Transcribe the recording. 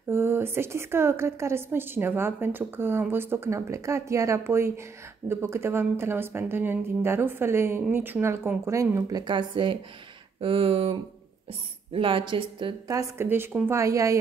Să știți că cred că a răspuns cineva, pentru că am văzut-o când a plecat, iar apoi, după câteva minute, l-am văzut pe Antonio în dar rufele, niciun alt concurent nu plecase la acest task, deci cumva ea.